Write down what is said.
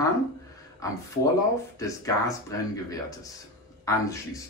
Am Vorlauf des Gasbrenngewertes anschließen.